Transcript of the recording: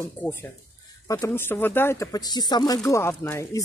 Кофе. Потому что вода — это почти самое главное из